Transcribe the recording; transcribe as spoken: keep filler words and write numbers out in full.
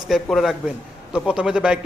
Subscribe করে রাখবেন। তো প্রথমে যে বাইকটি।